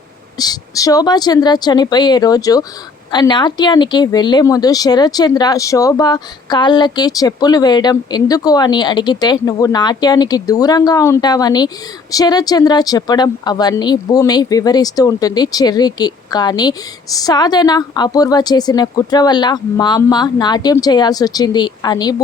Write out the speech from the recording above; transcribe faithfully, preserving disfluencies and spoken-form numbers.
శోభాచంద్ర చనిపోయే రోజు నాట్యానికి వెళ్లే ముందు శరత్చంద్ర శోభ కాళ్ళకి చెప్పులు వేయడం ఎందుకు అని అడిగితే, నువ్వు నాట్యానికి దూరంగా ఉంటావని శరత్చంద్ర చెప్పడం, అవన్నీ భూమి వివరిస్తూ ఉంటుంది చెర్రీకి. కానీ సాధన అపూర్వ చేసిన కుట్ర వల్ల మా అమ్మ నాట్యం చేయాల్సి వచ్చింది అని.